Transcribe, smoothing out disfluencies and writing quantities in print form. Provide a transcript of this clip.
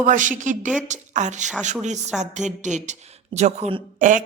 বার্ষিকীর date আর শাশুড়ির শ্রাদ্ধের date যখন এক।